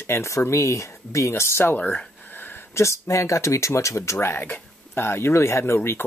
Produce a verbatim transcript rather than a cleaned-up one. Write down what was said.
And for me, being a seller, just, man, got to be too much of a drag. Uh, you really had no recourse.